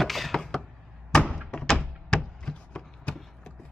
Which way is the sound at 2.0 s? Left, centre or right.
Centre.